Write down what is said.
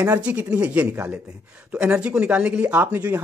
Energy कितनी है ये निकाल लेते हैं। तो एनर्जी को निकालने के लिए आपने जो यहाँ